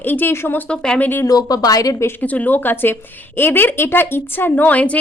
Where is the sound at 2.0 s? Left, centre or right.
Left.